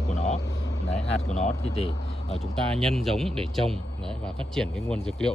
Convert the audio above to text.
Của nó. Đấy, hạt của nó thì để chúng ta nhân giống để trồng đấy, và phát triển cái nguồn dược liệu.